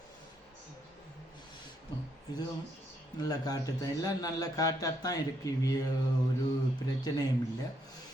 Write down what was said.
இதுவும் நல்ல காற்று தான், எல்லாம் நல்ல காற்றாக தான் இருக்குது, ஒரு பிரச்சனையும் இல்லை.